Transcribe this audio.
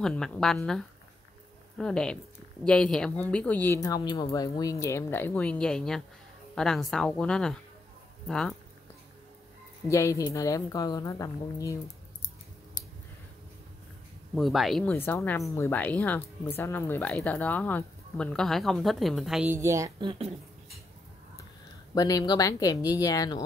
Hình mặt banh đó, rất là đẹp. Dây thì em không biết có zin không, nhưng mà về nguyên vậy em để nguyên vậy nha. Ở đằng sau của nó nè. Đó. Dây thì nó để em coi coi nó tầm bao nhiêu. 17, 16 năm, 17 ha, 16 năm, 17 tới đó thôi. Mình có thể không thích thì mình thay dây da. Bên em có bán kèm dây da nữa.